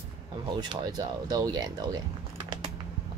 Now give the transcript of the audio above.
咁好彩就都贏到嘅。